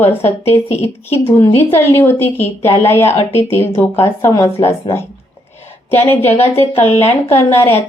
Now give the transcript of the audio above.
सत्तेची इतकी धुंदी चढली होती की त्याला या अटीतील धोका समजलाच नाही. त्याने जगाचे कल्याण करणाऱ्या.